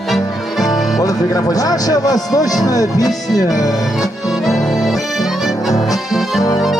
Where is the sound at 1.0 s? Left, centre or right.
Left.